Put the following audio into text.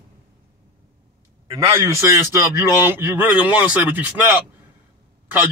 And now you saying stuff you really didn't want to say, but you snap because